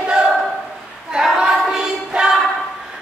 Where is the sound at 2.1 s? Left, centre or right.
Centre.